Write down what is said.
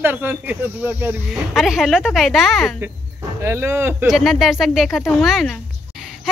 दर्शन के दुआ करबी। अरे हेलो तो कह दा। हेलो। जितना दर्शक देखत हुआ ना।